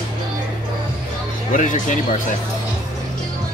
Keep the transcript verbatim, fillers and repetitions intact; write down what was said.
What does your candy bar say?